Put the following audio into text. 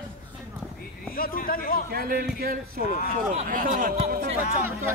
Michele, Michele, solo, solo. Porta avanti, porta avanti.